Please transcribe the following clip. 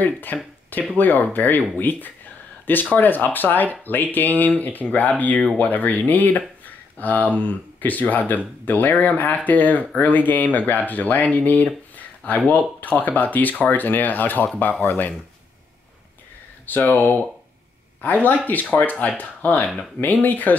Typically are very weak. This card has upside. Late game, it can grab you whatever you need. Because you have the Delirium active. Early game, it grabs you the land you need. I will talk about these cards and then I'll talk about Arlinn. So I like these cards a ton, mainly because